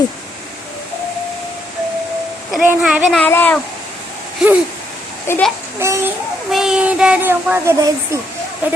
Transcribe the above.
กระเด็นหายไปไหนแล้ว ไม่ได้เรียกว่ากระเด็นสิ